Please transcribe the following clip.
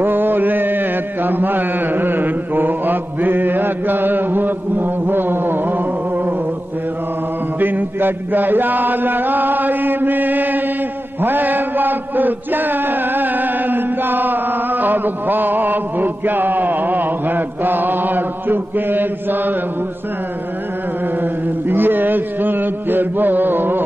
बोले कमर को अब भी अगर हुक्म हो तेरा। दिन कट गया लड़ाई में, है वक्त चैन का, अब खौफ क्या है काट चुके सर हुसैन। ये सुन के।